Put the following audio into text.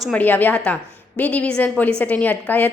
મળી આવ્યા હતા. બી ડિવિઝન પોલીસે તેની અટકાયત.